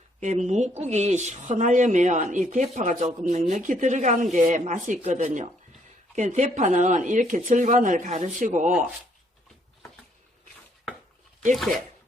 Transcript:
뭇국이 시원하려면 이 대파가 조금 넉넉히 들어가는 게 맛이 있거든요. 대파는 이렇게 절반을 가르시고 이렇게.